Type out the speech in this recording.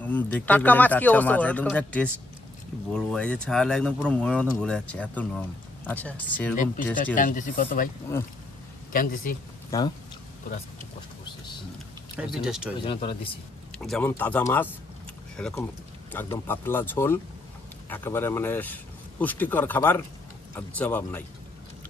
দেখতে টাটকা মাছ কি অবস্থা? মাছ একদম যা টেস্ট বলবো, এই যে ছাড়ালে একদম পুরো মোমের মতন গলে যাচ্ছে, এত নরম। আচ্ছা, সেরকম টেস্টি। কেন দিছি কত ভাই? কেন দিছি? হ্যাঁ, তোরা খুব কষ্ট করছিস, হেভি টেস্ট ওই জন্য তোরা দিছি। যেমন তাজা মাছ সেরকম একদম পাতলা ঝোল, একেবারে মানে পুষ্টিকর খাবার, আর জবাব নাই।